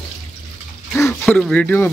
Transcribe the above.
और वीडियो में।